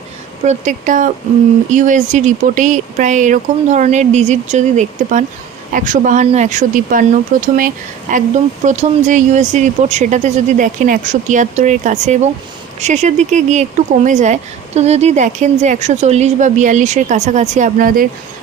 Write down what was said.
প্রত্যেকটা ইউএসজি রিপোর্টেই প্রায় এরকম ধরনের ডিজিট যদি দেখতে পান, 152, 153, প্রথমে একদম প্রথম যে ইউএসজি রিপোর্ট সেটাতে যদি দেখেন 173-এর কাছে এবং শেষের দিকে গিয়ে একটু কমে যায়, তো যদি দেখেন যে 140 বা 42-এর কাছাকাছি আপনাদের।